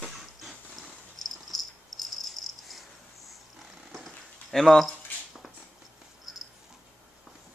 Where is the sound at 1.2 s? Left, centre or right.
Centre.